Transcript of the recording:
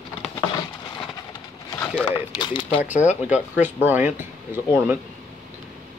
Okay, let's get these packs out. We got Kris Bryant as an ornament.